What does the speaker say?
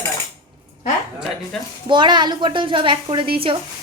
হ্যাঁ, চাটনিটা। বড়া আলু পটল সব এক করে দিয়েছো।